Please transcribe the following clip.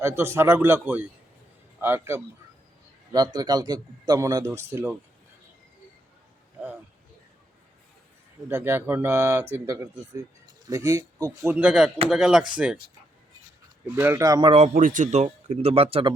এই তোর ছানাগুলা কই? আর রাত্রে কালকে কুত্তা মনে ধরছিল। হ্যাঁ, এটাকে এখন চিন্তা করতেছি, দেখি কোন জায়গায় লাগছে। এই বিড়ালটা আমার অপরিচিত, কিন্তু বাচ্চাটা।